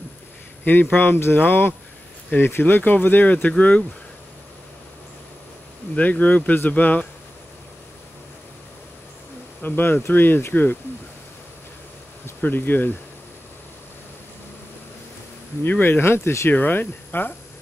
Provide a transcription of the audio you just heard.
Any problems at all. And if you look over there at the group, that group is about a 3-inch group. That's pretty good. You're ready to hunt this year, right? Huh?